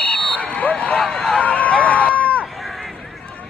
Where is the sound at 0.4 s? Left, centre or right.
Left.